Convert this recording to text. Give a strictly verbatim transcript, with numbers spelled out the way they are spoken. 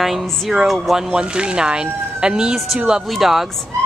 Nine zero one one three nine, and these two lovely dogs.